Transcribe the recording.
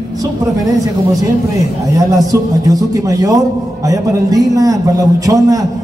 Su preferencia, como siempre, allá la Yuzuki Mayor, allá para el Dylan, para la Buchona.